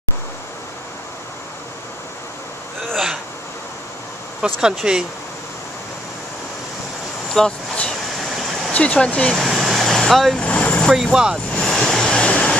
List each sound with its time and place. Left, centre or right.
4.6 s speech: centre
7.3 s vehicle: centre
8.7 s speech: left
9.3 s vehicle: centre
10.4 s vehicle: left
10.9 s speech: centre
11.6 s vehicle: centre
12.1 s a sound: centre